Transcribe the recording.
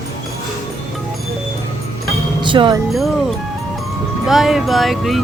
চলো, bye bye green.